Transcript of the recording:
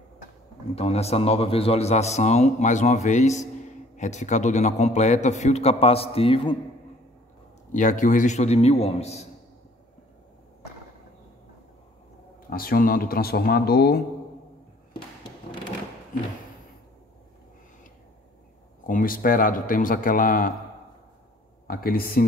Então, nessa nova visualização, mais uma vez, retificador de onda completa, filtro capacitivo e aqui o resistor de 1000 ohms. Acionando o transformador. Como esperado, temos aquele sinal.